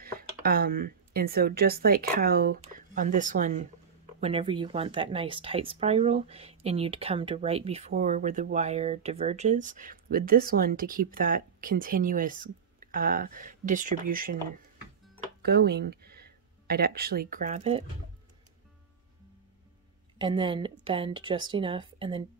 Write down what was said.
And so just like how on this one, whenever you want that nice tight spiral and you'd come to right before where the wire diverges, with this one, to keep that continuous distribution going, I'd actually grab it and then bend just enough and then